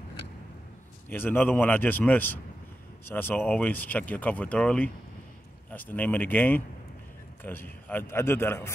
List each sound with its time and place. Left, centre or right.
1.1 s speech: centre